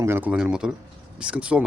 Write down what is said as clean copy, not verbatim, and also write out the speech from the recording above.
Bu yana kullanıyorum motoru. Bir sıkıntısı olmadı.